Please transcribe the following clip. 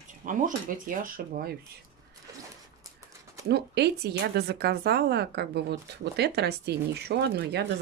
А может быть, я ошибаюсь. Ну, эти я дозаказала, как бы вот это растение, еще одно я